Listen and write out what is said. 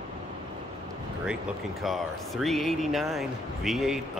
Great looking car. 389 V8.